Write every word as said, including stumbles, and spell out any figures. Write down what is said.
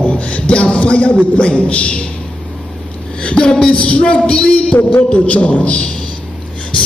Their fire will quench. They will be struggling to go to church.